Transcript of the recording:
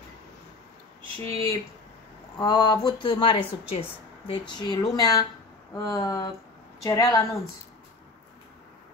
Și au avut mare succes. Deci lumea cerea la nunți.